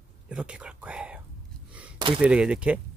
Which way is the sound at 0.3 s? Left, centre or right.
Centre.